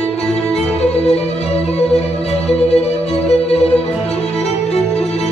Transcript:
(no speech)